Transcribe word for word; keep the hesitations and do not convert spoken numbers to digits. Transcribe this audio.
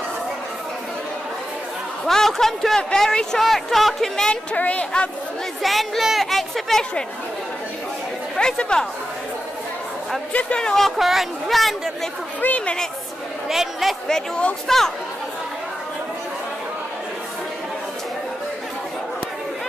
Welcome to a very short documentary of the Zenlu exhibition. First of all, I'm just going to walk around randomly for three minutes, then this video will stop.